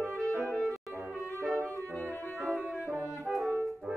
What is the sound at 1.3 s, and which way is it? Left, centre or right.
Music, right.